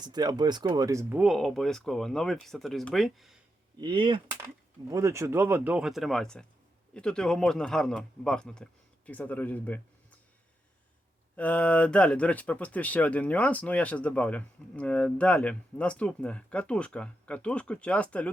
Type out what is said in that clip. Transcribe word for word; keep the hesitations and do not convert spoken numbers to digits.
Обов'язково різьбу, обов'язково новий фіксатор різьби, і буде чудово довго триматися. І тут його можна гарно бахнути, фіксатор різьби. Е, далі, до речі, пропустив ще один нюанс, ну я зараз добавлю. Е, далі, наступне, катушка. Катушку часто люди.